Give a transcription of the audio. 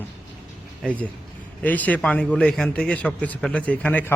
এই যে এই সেই পানিগুলো এখান থেকে সবকিছু ফেলেছে। এখানে।